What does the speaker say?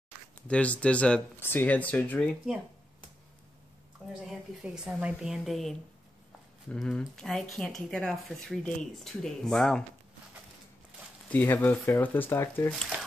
So you had surgery? Yeah. And there's a happy face on my Band-Aid. Mm-hmm. I can't take that off for 3 days, 2 days. Wow. Do you have an affair with this doctor?